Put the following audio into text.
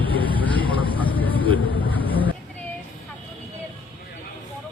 ক্ষেত্রে ছাত্রলীগের কিন্তু বড়।